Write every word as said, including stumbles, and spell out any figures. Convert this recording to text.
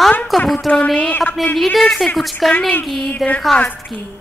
कबूतरों ने अपने लीडर से कुछ करने की दरखास्त की।